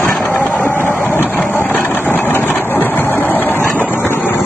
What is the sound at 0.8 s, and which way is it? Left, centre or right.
Vehicle, left.